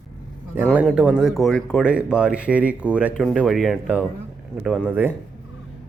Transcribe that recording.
ഞങ്ങളിങ്ങോട്ട് വന്നത് കോഴിക്കോട് ബാലുശ്ശേരി കൂരാച്ചുണ്ട് വഴിയാണ് കേട്ടോ ഇങ്ങോട്ട് വന്നത്.